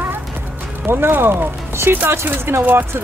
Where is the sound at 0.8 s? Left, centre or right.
Right.